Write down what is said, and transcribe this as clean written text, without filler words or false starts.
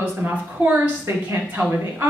Them off course, they can't tell where they